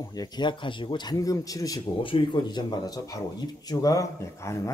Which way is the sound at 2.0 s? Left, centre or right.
Left.